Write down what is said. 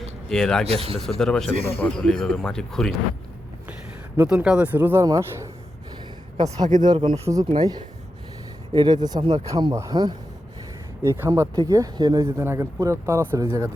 এর আগে আসলে সৌদি আরব এসে কোনো সময় আসলে এইভাবে মাটি খুঁড়ি। নতুন কাজ আছে, রোজার মাস, কাজ ফাঁকি দেওয়ার কোনো সুযোগ নাই। এটা হচ্ছে আপনার খাম্বা, হ্যাঁ, এই খাম্বার থেকে এনে যেতেন আগে পুরো তার আছে ওই জায়গাতে।